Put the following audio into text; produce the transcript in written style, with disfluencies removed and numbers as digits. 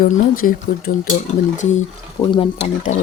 জন্য যে পর্যন্ত মানে যেই পরিমাণ পানিটা।